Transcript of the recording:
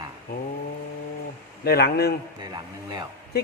โอ้ ได้หลังหนึ่ง ได้หลังหนึ่งแล้ว ที่